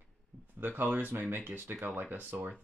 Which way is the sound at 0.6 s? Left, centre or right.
Right.